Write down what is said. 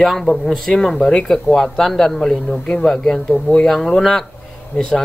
Yang berfungsi memberi kekuatan dan melindungi bagian tubuh yang lunak.